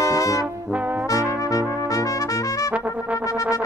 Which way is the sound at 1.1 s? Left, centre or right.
Left.